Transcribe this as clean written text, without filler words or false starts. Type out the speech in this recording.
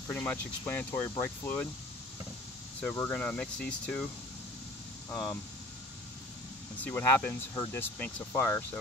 Pretty much explanatory brake fluid. So we're gonna mix these two and see what happens. Heard this makes a fire, so